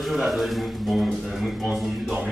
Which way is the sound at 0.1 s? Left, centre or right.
Centre.